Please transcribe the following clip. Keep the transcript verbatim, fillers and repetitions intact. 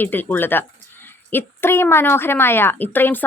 വീട്ടിൽ ഉള്ളത്. ഇത്രയും മനോഹരമായ, ഇത്രയും.